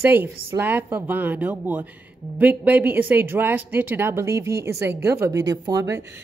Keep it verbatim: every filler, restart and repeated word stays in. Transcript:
Safe, slide for Von, no more. Big Baby is a dry snitch, and I believe he is a government informant.